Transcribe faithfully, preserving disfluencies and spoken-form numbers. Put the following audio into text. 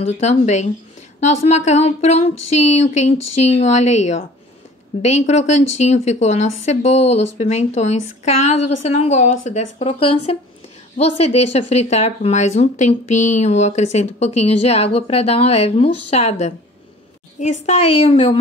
Também. Nosso macarrão prontinho, quentinho, olha aí, ó. Bem crocantinho ficou a nossa cebola, os pimentões. Caso você não goste dessa crocância, você deixa fritar por mais um tempinho ou acrescenta um pouquinho de água para dar uma leve murchada. Está aí o meu